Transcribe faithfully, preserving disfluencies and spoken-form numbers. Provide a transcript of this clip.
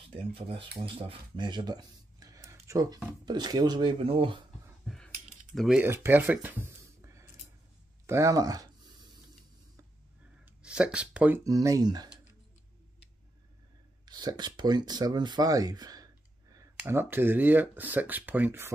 Stem for this once I've measured it. So put the scales away, we know the weight is perfect. Diameter six point nine, six point seven five, and up to the rear six point five.